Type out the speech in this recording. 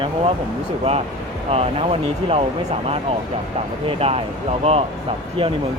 เพราะว่าผมรู้สึกว่าณวันนี้ที่เราไม่สามารถออกจากต่างประเทศได้ เราก็แบบเที่ยวในเมือง